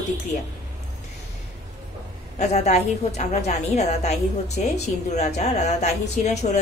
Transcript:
প্রতিক্রিয়া। রাজা দাহির হচ্ছে, আমরা জানি রাজা দাহির হচ্ছে সিন্ধুর রাজা। রাজা দাহির ছিলেন।